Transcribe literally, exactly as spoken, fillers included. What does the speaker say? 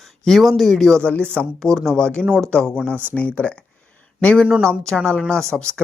ಈ ಒಂದು ವಿಡಿಯೋದಲ್ಲಿ ಸಂಪೂರ್ಣವಾಗಿ ನೋಡ್ತಾ ಹೋಗೋಣ ಸ್ನೇಹಿತರೆ. ನೀವಿನ್ನು ನಮ್ಮ ಚಾನಲನ್ನು ಸಬ್ಸ್ಕ್ರೈಬ್.